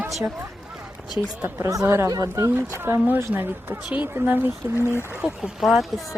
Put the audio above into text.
Чиста прозора водичка, можна відпочити на вихідних, покупатися.